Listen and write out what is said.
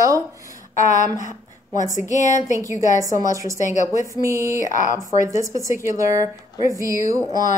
Once again, thank you guys so much for staying up with me for this particular review on